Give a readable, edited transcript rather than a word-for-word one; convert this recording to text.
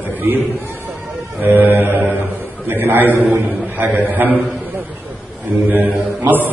التكريم. لكن عايز أقول حاجة أهم، إن مصر.